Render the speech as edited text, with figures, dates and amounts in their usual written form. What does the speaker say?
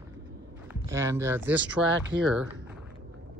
And this track here